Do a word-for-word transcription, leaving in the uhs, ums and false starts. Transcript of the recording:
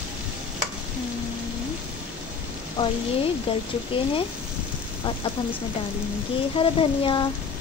और ये गल चुके हैं और अब हम इसमें डालेंगे हरा धनिया।